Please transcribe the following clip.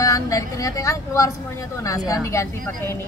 Dari keringatnya kan keluar semuanya tuh. Nah, sekarang diganti pakai ini.